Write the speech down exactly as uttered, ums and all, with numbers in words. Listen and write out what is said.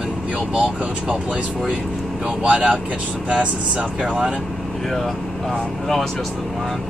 The old ball coach call plays for you, going wide out, catching some passes in South Carolina. Yeah, um, it always goes through the mind.